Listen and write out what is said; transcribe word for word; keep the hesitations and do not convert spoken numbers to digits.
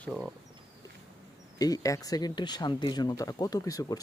So এই এক সেকেন্ডের শান্তির জন্য তারা কত কিছু করছে।